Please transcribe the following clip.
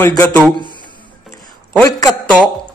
Il gâteau o il cattò.